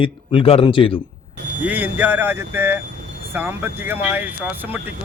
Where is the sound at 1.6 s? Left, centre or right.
Centre.